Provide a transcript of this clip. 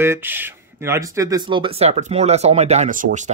Which, you know, I just did this a little bit separate. It's more or less all my dinosaur stuff.